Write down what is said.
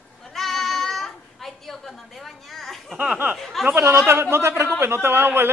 Hola. Ay, tío, cuando andé bañada. No, pero no te preocupes, no te van a huele.